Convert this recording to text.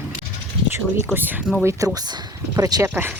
Чоловік ось новий трос причепе.